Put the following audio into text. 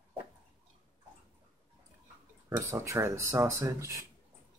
First I'll try the sausage.